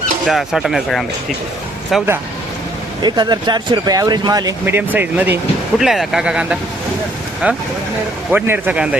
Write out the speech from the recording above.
साठवण्याचा कांदा आहे. ठीक आहे. 14, 1400 रुपये ॲव्हरेज माल आहे मीडियम साईजमध्ये. कुठला आहे काका कांदा? हा, वडनेरचा कांदा.